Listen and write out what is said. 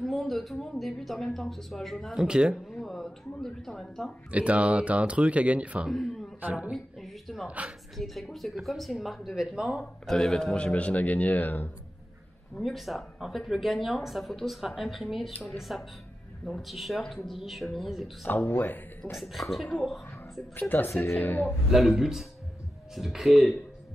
Tout le monde débute en même temps, que ce soit Jonas, nous, tout le monde débute en même temps. Et t'as un truc à gagner? Enfin, Alors oui, justement, ce qui est très cool, c'est que comme c'est une marque de vêtements, T'as des vêtements, j'imagine, à gagner. Mieux que ça. En fait, le gagnant, sa photo sera imprimée sur des sapes. Donc t-shirt, hoodie, chemise et tout ça. Ah ouais. Donc c'est très très lourd. C'est très Putain, très très très lourd. Là, le but, c'est de créer.